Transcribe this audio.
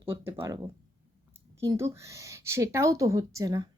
করতে পারবো। কিন্তু সেটাও তো হচ্ছে না।